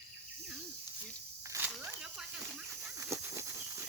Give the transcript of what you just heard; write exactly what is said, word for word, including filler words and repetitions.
เออเดี๋ยวพอเจ้าสิมา